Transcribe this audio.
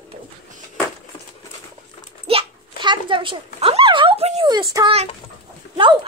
Yeah, it happens every single. I'm not helping you this time. No,